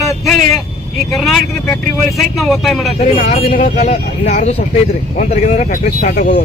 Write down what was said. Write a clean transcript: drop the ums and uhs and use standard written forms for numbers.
ಅಂತ ಹೇಳಿ ಈ ಕರ್ನಾಟಕದ ಫ್ಯಾಕ್ಟರಿಗಳು ಸಹಿತ ನಾವು ಒತ್ತಾಯ ಮಾಡತ್ತೀವಿ. ಸರ್, ಇನ್ನು 6 ದಿನಗಳ ಕಾಲ, ಇನ್ನು 6 ದಿವಸ ಅಷ್ಟೇ ಐತ್ರಿ. 1 ತಾರೀಕಿಂದ ಫ್ಯಾಕ್ಟ್ರಿ ಸ್ಟಾರ್ಟ್ ಆಗೋದು.